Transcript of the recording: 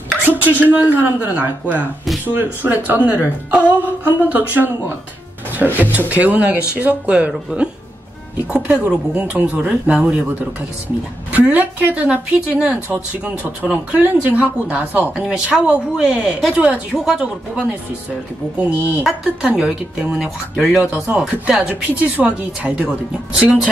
숙취 심한 사람들은 알 거야. 이 술의 쩐내를. 한 번 더 취하는 것 같아. 자, 이렇게 저 개운하게 씻었고요, 여러분. 이 코팩으로 모공 청소를 마무리해보도록 하겠습니다. 블랙헤드나 피지는 저 지금 저처럼 클렌징하고 나서 아니면 샤워 후에 해줘야지 효과적으로 뽑아낼 수 있어요. 이렇게 모공이 따뜻한 열기 때문에 확 열려져서 그때 아주 피지 수확이 잘 되거든요. 지금 제